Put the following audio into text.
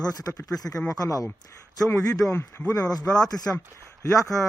Гості та підписники мого каналу. В цьому відео будемо розбиратися, як